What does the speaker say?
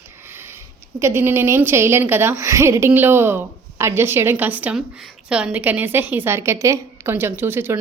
ఇంకా దీన్ని నేనేం చేయలేను కదా, ఎడిటింగ్లో అడ్జస్ట్ చేయడం కష్టం. సో అందుకనేసే ఈసారికైతే కొంచెం చూసి చూడండి.